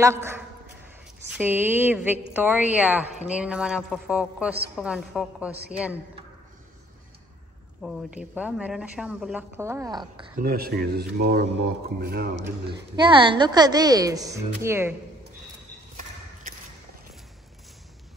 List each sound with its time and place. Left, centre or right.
0.0 s a woman's voice: centre
1.4 s speech: centre
7.8 s speech: centre
10.4 s speech: right
12.9 s a woman's voice: centre